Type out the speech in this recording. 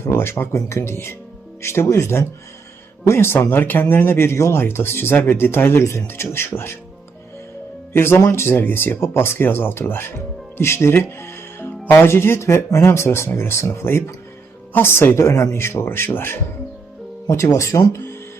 Ulaşmak mümkün değil. İşte bu yüzden bu insanlar kendilerine bir yol haritası çizer ve detaylar üzerinde çalışırlar. Bir zaman çizelgesi yapıp baskıyı azaltırlar. İşleri aciliyet ve önem sırasına göre sınıflayıp az sayıda önemli işle uğraşırlar. Motivasyon.